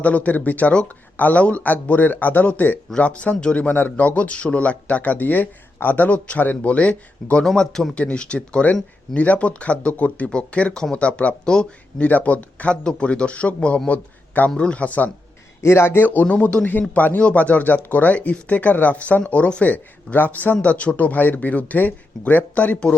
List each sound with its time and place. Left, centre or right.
0.0 s speech: left
7.4 s speech: centre
7.9 s speech: centre
12.0 s speech: left
15.6 s a man's voice: left
16.2 s speech: left